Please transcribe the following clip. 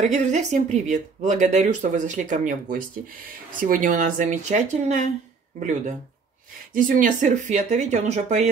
Дорогие друзья, всем привет! Благодарю, что вы зашли ко мне в гости. Сегодня у нас замечательное блюдо. Здесь у меня сыр фета, видите, он уже